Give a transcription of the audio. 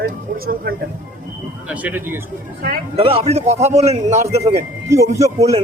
পরিসংখ্যানটা না, সেটা জিজ্ঞেস করুন। দাদা, আপনি তো কথা বললেন নার্সদের সঙ্গে, কি অভিযোগ করলেন?